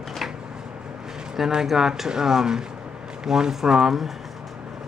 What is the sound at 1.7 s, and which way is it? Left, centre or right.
Speech, centre.